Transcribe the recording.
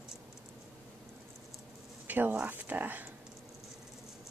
Peel off the